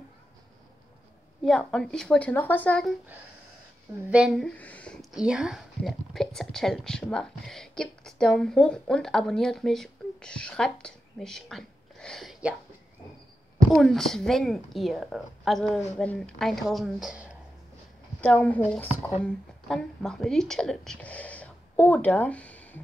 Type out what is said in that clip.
Ja, und ich wollte noch was sagen. Wenn ihr eine Pizza-Challenge macht, gebt Daumen hoch und abonniert mich und schreibt mich an. Ja. Und wenn ihr, also wenn 1000 Daumen hoch kommen, dann machen wir die Challenge. Oder